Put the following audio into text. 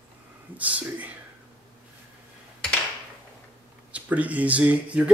Let's see. It's pretty easy.